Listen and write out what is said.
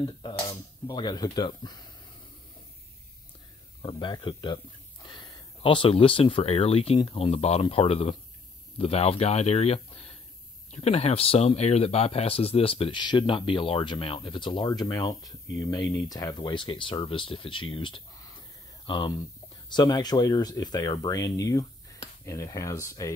And well, I got it hooked up, or back hooked up. Also, listen for air leaking on the bottom part of the valve guide area. You're going to have some air that bypasses this, but it should not be a large amount. If it's a large amount, you may need to have the wastegate serviced if it's used. Some actuators, if they are brand new and it has a